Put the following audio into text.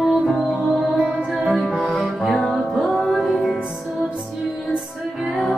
Я по птице.